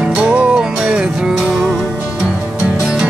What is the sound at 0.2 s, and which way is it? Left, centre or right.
Music, centre.